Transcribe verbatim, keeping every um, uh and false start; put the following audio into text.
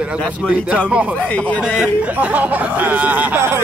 That's what he told me to say.